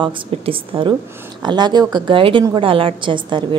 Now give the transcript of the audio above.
Box పెట్టిస్తారు. అలాగే ఒక గైడ్ని కూడా అలాట్ చేస్తారు.